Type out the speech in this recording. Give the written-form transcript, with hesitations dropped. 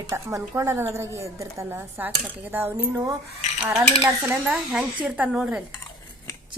ಮನ್ಕೊಂಡಲ್ಲ ಅದ್ರಾಗ ಎದ್ದಿರ್ತಾನ, ಸಾಕು ಸಾಕಾಗ್ಯದ ಅವನಿಗೂ. ಆರಾಮಿಲ್ಲ ಸಲಿಂದ ಹೆಂಗೆ ಚೀರ್ತಾನ ನೋಡ್ರಿ ಅಲ್ಲಿ.